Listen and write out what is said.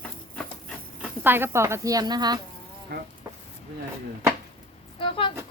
ไปกระปอกกระเทียมนะคะ ครับ ไม่ใช่เลย เออ